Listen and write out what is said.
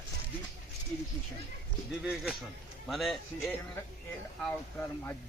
Deep irrigation. Deep irrigation মানে সিস্টেমের এর আওতার মাধ্যমে।